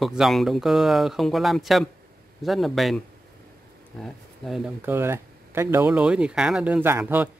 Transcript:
Thuộc dòng động cơ không có nam châm, rất là bền. Đấy, đây động cơ đây. Cách đấu nối thì khá là đơn giản thôi.